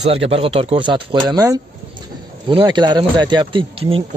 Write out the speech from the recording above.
Sizlarga bir qator ko'rsatib qo'yaman. Buni akalarimiz aytyapti.